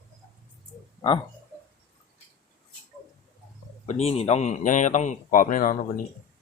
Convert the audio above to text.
เอ้า วันนี้นี่ต้องยังไงก็ต้องประกอบแน่นอนครับวันนี้